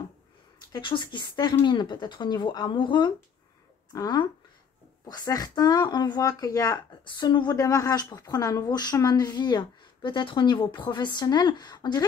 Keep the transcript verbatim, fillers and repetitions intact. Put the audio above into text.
Quelque chose qui se termine peut-être au niveau amoureux. Hein. Pour certains, on voit qu'il y a ce nouveau démarrage pour prendre un nouveau chemin de vie, peut-être au niveau professionnel. On dirait